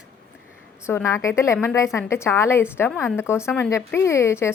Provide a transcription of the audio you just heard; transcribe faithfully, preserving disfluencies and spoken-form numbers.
So నాకైతే lemon rice అంటే చాలా ఇష్టం, అందుకోసం అని చెప్పి.